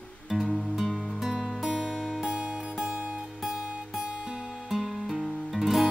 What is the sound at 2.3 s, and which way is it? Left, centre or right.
Music, right.